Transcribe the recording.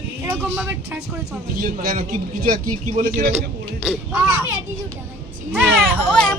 এরকম ভাবে ঠাস করে চড়। কি কেন, কি কিছু কি কি বলেছে? আমি অ্যাটিটিউড দেখাচ্ছি। হ্যাঁ, ও।